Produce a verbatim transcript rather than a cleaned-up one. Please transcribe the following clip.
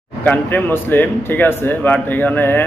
Country মুসলিম ঠিক আছে, but এখানে।